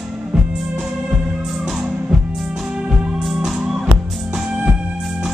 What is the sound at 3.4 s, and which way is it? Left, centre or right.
Music, centre.